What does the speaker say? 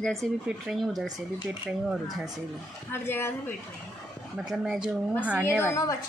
इधर से भी पिट रही हूँ, उधर से भी पिट रही हूँ और उधर से भी, हर जगह से पिट रही हूँ। मतलब मैं जो हूँ हारने वाली।